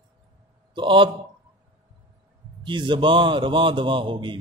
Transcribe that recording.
तो आपकी ज़बान रवां दवां होगी।